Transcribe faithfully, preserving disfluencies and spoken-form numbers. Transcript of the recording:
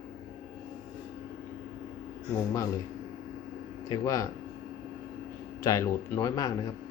งงมากเลยแสดงว่าจ่ายโหลดน้อยมากนะครับ